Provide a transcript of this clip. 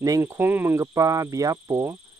Nengkong minggipa biapo.